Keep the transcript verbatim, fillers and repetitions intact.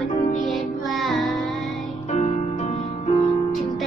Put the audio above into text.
เวียนว่าย ถึง